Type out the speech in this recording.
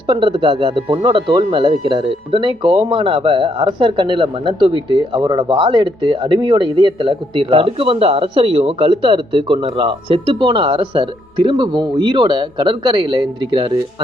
பண்றதுக்காக அந்த பொண்ணோட தோல் மேல வைக்கிறாரு. உடனே கோவமான அவ அரசர் கண்ணுல மண்ணை தூவிட்டு அவரோட வாளை எடுத்து அடிமையோட இதயத்துல குத்திடுறா. தடுக்க வந்த அரசரையும் கழுத்தை அறுத்து கொன்னுறா. செத்து போன அரசர் திரும்பவும் உயிரோட கடற்கரையில எந்திரிக்கிறாரு.